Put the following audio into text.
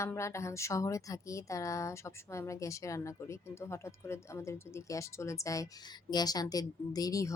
আমরা শহরে থাকি, তারা সবসময় আমরা গ্যাসে রান্না করি। কিন্তু হঠাৎ করে আমাদের যদি গ্যাস চলে যায়, গ্যাস আনতে দেরি।